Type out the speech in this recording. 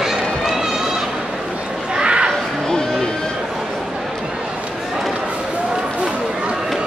すごい見える。